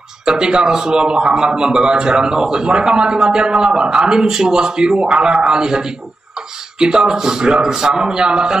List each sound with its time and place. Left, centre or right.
0.2 s a man's voice: centre